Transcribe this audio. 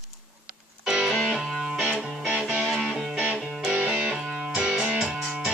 (no speech)